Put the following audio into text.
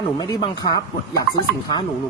หนูไม่ได้บังคับ อยากซื้อสินค้าหนูหนู